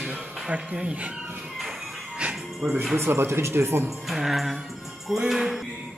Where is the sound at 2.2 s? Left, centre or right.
Centre.